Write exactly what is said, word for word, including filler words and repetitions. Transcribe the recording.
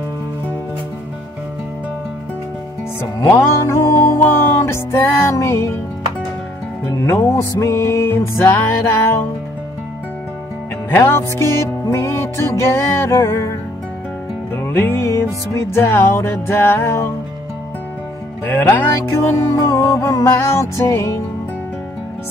Someone who understands me, who knows me inside out, and helps keep me together, believes without a doubt that I could move a mountain.